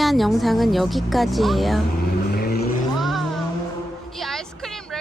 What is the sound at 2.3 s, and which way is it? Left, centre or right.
Vehicle, left.